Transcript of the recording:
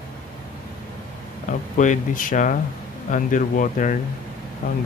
Pwede siya underwater.